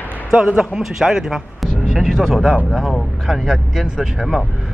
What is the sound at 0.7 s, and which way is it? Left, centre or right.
A man's voice, centre.